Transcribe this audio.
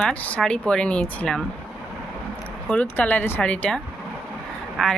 শাড়ি পরে নিয়েছিলাম, হলুদ কালারের শাড়িটা। আর